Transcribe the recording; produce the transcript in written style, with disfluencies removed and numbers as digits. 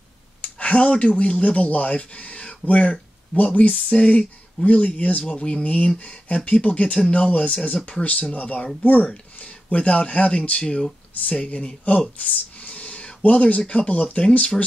How do we live a life where what we say really is what we mean, and people get to know us as a person of our word without having to say any oaths? Well, there's a couple of things. First